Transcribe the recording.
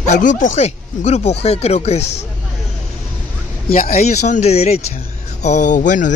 Al grupo G creo que es. Ya, ellos son de derecha, o bueno, de